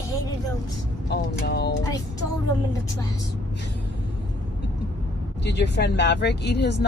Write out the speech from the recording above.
Hated those. Oh no. I throw them in the trash. Did your friend Maverick eat his